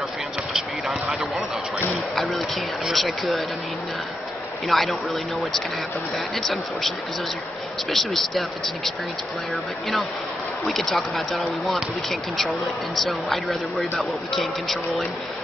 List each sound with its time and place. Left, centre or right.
0.6 s basketball bounce: centre
2.1 s a sound: centre
2.9 s speech: centre
4.6 s speech: centre
7.9 s speech: centre
10.7 s speech: centre